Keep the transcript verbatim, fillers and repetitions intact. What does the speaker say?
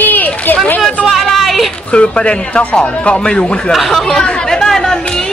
มันคือตัวอะไร คือประเด็นเจ้าของก็ไม่รู้มันคืออะไร บ๊ายบายมามี